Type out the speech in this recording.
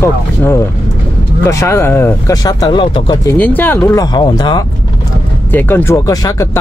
Koj sab taw lauj tom ko ces ncaj ncaj lub log hauv ntag. Ces koj ntsuas koj sab ko taw.